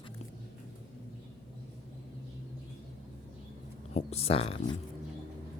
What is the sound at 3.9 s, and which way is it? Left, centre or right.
Speech, left.